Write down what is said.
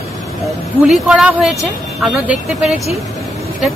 গুলি করা হয়েছে, আমরা দেখতে পেরেছি। এটা।